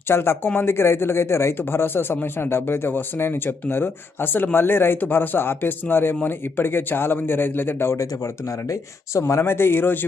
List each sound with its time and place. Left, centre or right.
0.1 s speech: left
1.5 s speech: left
7.9 s speech: left
9.4 s speech: left